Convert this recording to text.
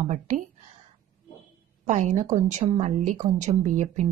కాబట్టి పైన కొంచెం మళ్ళీ కొంచెం బియ్యపిండి.